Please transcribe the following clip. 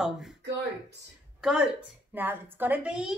Goat. Goat. Now it's got to be.